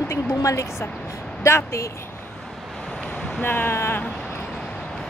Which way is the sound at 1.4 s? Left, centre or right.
Left.